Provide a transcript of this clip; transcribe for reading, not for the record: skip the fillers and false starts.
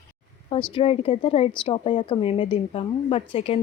First రైడ్కి అయితే ride stop అయ్యాక మేమే దింపాము. But second.